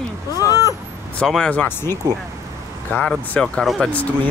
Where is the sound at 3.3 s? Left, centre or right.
Centre.